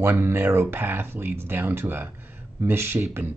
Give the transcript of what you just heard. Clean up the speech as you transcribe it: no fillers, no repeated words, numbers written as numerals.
One narrow path leads down to a misshapen